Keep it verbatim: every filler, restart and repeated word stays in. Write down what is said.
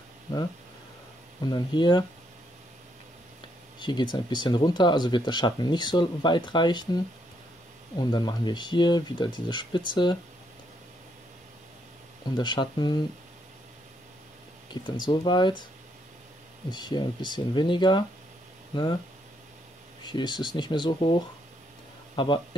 Ne? Und dann hier, hier geht es ein bisschen runter, also wird der Schatten nicht so weit reichen. Und dann machen wir hier wieder diese Spitze und der Schatten geht dann so weit und hier ein bisschen weniger. Ne? Hier ist es nicht mehr so hoch, aber